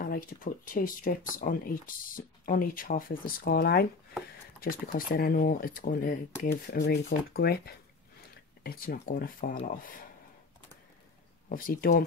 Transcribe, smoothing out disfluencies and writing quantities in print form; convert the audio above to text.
I like to put two strips on each half of the scoreline, just because then I know it's going to give a really good grip. It's not going to fall off. Obviously don't